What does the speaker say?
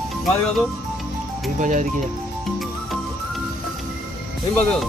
মাছ গেছো? তুমি বাজার দিকে। তুমি বাজার।